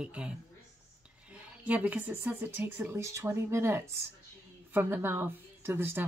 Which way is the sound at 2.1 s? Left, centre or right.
Right.